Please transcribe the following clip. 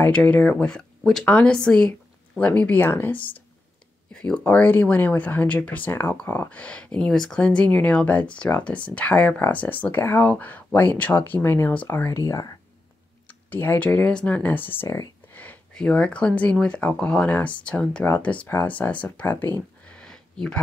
Dehydrator with, which honestly, let me be honest, if you already went in with 100% alcohol and you was cleansing your nail beds throughout this entire process, look at how white and chalky my nails already are. Dehydrator is not necessary. If you are cleansing with alcohol and acetone throughout this process of prepping, you